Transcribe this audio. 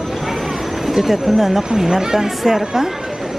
Estoy tratando de no caminar tan cerca.